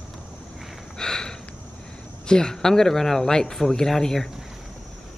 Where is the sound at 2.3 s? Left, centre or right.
Centre.